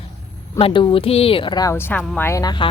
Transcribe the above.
มาดูที่เราชำไว้นะคะ